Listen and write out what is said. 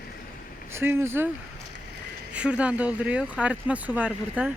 Suyumuzu şuradan dolduruyor. Arıtma su var burada.